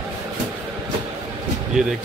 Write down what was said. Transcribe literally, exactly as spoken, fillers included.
ये देख।